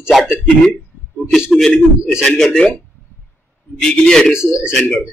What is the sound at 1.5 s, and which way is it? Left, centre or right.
A man's voice, centre.